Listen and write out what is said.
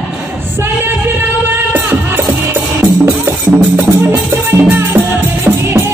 ಸನ್ಯಾಸಿ ರಾವಣ ಹಾಕಿ.